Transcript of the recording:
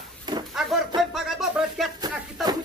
Agora tu vai me pagar dobrado, que aqui tá muito.